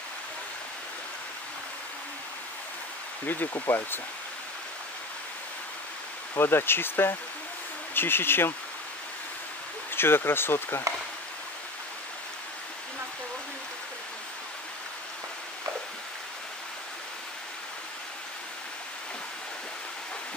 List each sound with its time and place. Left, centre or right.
3.3 s speech: left
6.3 s speech: left
9.9 s speech: left